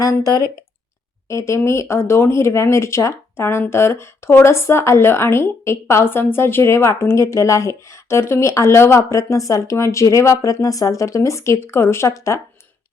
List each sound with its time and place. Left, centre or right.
0.0 s speech: left
1.3 s speech: left